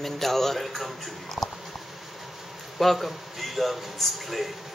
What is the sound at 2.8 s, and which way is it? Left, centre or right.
A man's voice, centre.